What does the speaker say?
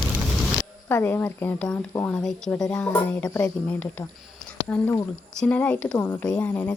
അപ്പോൾ അതേമാതിരി കേട്ടോ, അങ്ങോട്ട് പോണ വഴിക്ക് ഇവിടെ ഒരു ആനയുടെ പ്രതിമയുണ്ട് കേട്ടോ. നല്ല ഒറിജിനലായിട്ട് തോന്നും കേട്ടോ ഈ ആനേനെ.